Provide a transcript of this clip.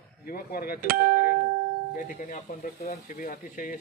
युवक वर्गाच्या सहकार्यानं या ठिकाणी आपण रक्तदान शिबिर अतिशय.